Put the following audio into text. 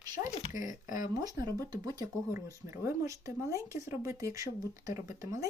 Шарики можна робити будь-якого розміру. Ви можете маленькі зробити, якщо будете робити маленькі,